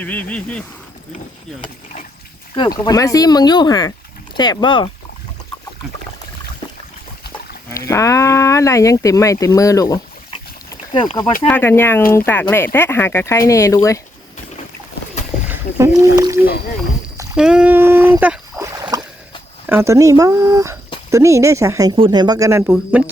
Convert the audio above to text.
พี่พี่พี่ เกือบก็บ่ มาซีมึงอยู่หะแซ่บบ่ ป้าได้ยังเต็มไม้เต็มมือลูก เกือบก็บ่ใช่ พากันยังตากแหละแตะหากะไข่แน่ลูกเอ้ย ตะ เอาตัวนี้บ่ ตัวนี้ได้ซะให้พูดให้บักกันนั่นปูมัน